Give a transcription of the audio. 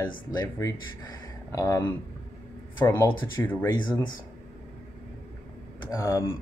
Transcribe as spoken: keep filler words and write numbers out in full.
As leverage um, for a multitude of reasons. Um,